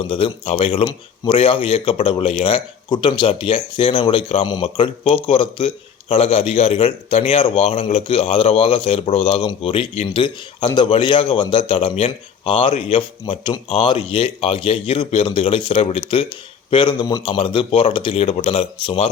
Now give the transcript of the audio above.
வந்தது. அவைகளும் முறையாக இயக்கப்படவில்லை என குற்றம் சாட்டிய சேனவிளை கிராம மக்கள் போக்குவரத்து கழக அதிகாரிகள் தனியார் வாகனங்களுக்கு ஆதரவாக செயல்படுவதாகவும் கூறி இன்று அந்த வழியாக வந்த தடம் எண் 6F மற்றும் 6A ஆகிய இரு பேருந்துகளை சிறைபிடித்து பேருந்து முன் அமர்ந்து போராட்டத்தில் ஈடுபட்டனர். சுமார்